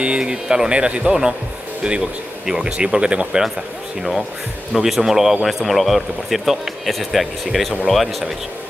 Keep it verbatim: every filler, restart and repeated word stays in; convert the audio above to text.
Taloneras y todo, ¿no? Yo digo que sí. Digo que sí porque tengo esperanza. Si no, no hubiese homologado con este homologador, que por cierto es este de aquí. Si queréis homologar, ya sabéis.